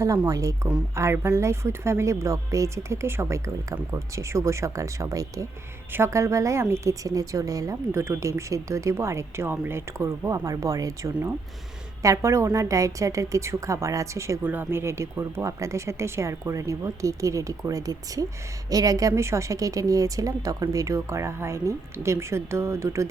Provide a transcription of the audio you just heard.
আসসালামু আলাইকুম। Urban life with family blog page থেকে সবাইকে welcome করছি। শুভ সকাল সবাইকে। সকালবেলায় আমি কিচেনে চলে এলাম। দুটো ডিম সিদ্ধ দিব, আরেকটি অমলেট করব আমার বরের জন্য। তারপরে ওনার ডায়েট চার্টের কিছু খাবার আছে, সেগুলো আমি রেডি করব, আপনাদের সাথে শেয়ার করে নিব কি কি রেডি করে দিচ্ছি। এর আগে আমি শসা কেটে নিয়েছিলাম, তখন ভিডিও করা হয়নি। ডিম শুদ্ধ দুটো।